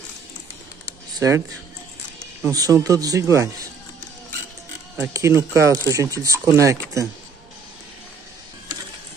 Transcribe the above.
Certo? Não são todos iguais. Aqui no caso a gente desconecta.